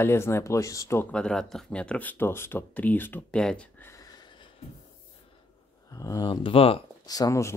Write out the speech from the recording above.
Полезная площадь 100 квадратных метров, 100, 103, 105. Два санузла.